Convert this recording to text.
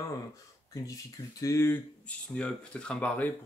Aucune difficulté, si ce n'est peut-être un barré pour